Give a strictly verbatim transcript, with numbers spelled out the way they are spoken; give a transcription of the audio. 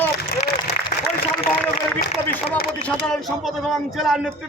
বরিশাল মহানগরের বিপ্লবী সভাপতি, সাধারণ সম্পাদক এবং জেলার নেতৃত্ব।